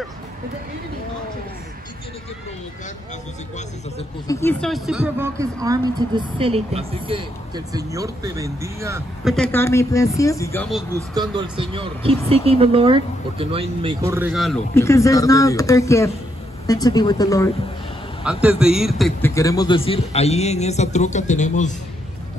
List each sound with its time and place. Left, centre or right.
4.3 s speech: centre
9.2 s a man's voice: centre
11.0 s speech: centre
14.7 s a man's voice: centre
18.2 s a man's voice: centre
19.3 s a man's voice: centre